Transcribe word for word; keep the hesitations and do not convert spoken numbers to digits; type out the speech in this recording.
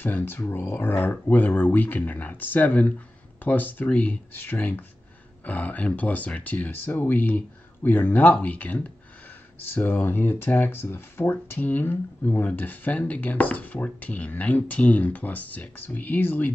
Defense roll, or our, whether we're weakened or not. Seven plus three strength, uh, and plus our two. So we, we are not weakened. So he attacks with a fourteen. We want to defend against fourteen. nineteen plus six. We easily